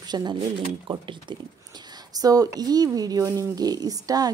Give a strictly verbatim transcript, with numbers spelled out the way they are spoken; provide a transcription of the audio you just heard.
ಡಿಸ್ಕ್ರಿಪ್ಷನಲ್ಲಿ ಲಿಂಕ್ ಕೊಟ್ಟಿರ್ತೀನಿ. ಸೊ ಈ ವಿಡಿಯೋ ನಿಮಗೆ ಇಷ್ಟ.